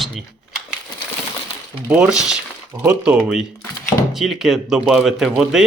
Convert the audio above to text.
Борщ готовий. Тільки додати води.